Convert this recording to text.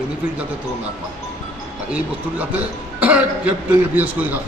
Benefit যাতে তেওঁ নাপায়, এই বস্তুটো যাতে কেপ্টেন ABS কৰি ৰাখে।